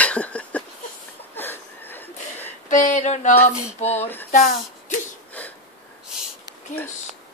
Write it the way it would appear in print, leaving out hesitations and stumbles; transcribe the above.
Pero no me importa. ¿Qué es?